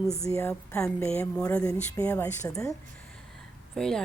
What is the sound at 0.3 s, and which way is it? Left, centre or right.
A woman's voice, centre.